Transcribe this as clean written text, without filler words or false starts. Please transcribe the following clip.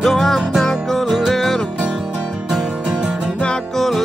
No, I'm not gonna let 'em. I'm not gonna.